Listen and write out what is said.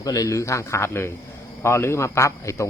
ก็เลยรื้อข้างคาร์ดเลย พอรื้อมาปั๊บไอ้ตรง